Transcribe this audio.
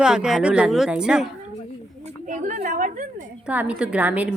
তো ভালো লাগে, তাই না? তো আমি তো গ্রামের।